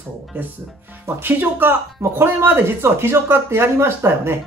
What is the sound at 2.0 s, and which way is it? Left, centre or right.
Speech, right.